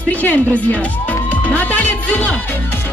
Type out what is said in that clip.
Встречаем, друзья, Наталья Дзюба.